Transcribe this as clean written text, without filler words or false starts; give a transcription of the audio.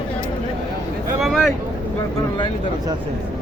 আচ্ছা।